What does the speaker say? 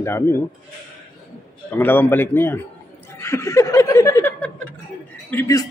Dami oh. Pangalawang balik niya. Bibis.